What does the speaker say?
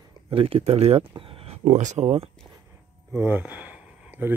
Mari kita lihat luas sawah. Wah, dari